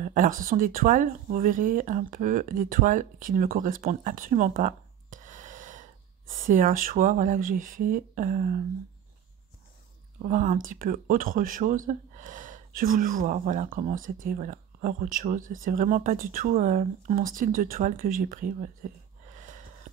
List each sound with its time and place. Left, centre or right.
0.0 s speech: right
10.2 s speech: right